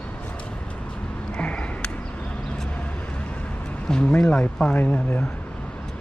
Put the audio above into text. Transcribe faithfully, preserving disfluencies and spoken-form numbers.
มันไม่ไหลไปเนี่ยเดี๋ยว